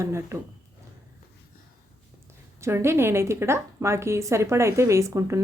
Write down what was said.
అన్నట్టు. చూడండి, నేనైతే ఇక్కడ మాకు సరిపడా అయితే వేసుకుంటున్నా.